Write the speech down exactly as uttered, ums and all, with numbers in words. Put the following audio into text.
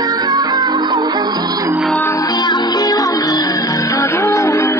红尘情忘了，举望你。